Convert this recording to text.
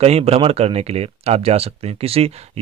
कहीं भ्रमण करने के लिए आप जा सकते हैं, किसी।